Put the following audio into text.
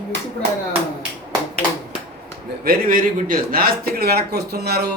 చూసి ఇప్పుడు ఆయన Very very good news. నాస్తికులు వెనక్కి వస్తున్నారు.